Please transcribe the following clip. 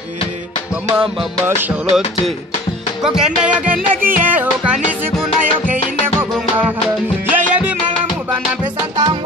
Mama, mama Charlotte. Kokende yokendeki ye, okanisi kuna yokei nde kobonga. Yoyebi malamu bana mpesa ntango.